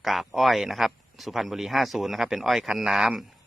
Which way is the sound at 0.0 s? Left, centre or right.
Centre.